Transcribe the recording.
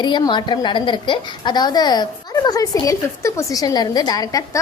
பெரிய மாற்றம் நடந்திருக்கு. அதாவது மருமகள் சீரியல் 5th பொசிஷன்ல இருந்து டைரக்டா